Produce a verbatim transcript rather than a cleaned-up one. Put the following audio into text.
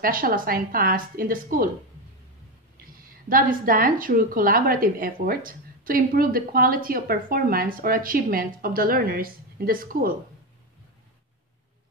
Special assigned tasks in the school. That is done through collaborative effort to improve the quality of performance or achievement of the learners in the school.